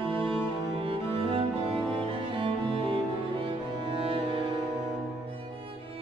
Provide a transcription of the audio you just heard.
(no speech)